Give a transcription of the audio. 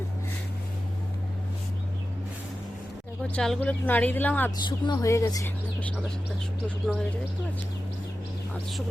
দেখো চালগুলো একটু নাড়িয়ে দিলাম, আধ শুকনো হয়ে গেছে। দেখো সাদা সাদা শুকনো শুকনো হয়ে গেছে, দেখতে পাচ্ছ? আধ শুকনো।